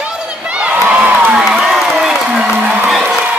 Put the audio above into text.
Number 22, Mitch.